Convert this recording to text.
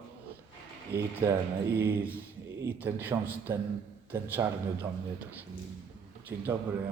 I ten ksiądz, ten czarny do mnie, tak, dzień dobry. Ja